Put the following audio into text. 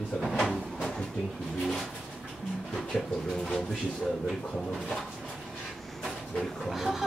These are the two things we do to check for ringworm, which is a very common, very common.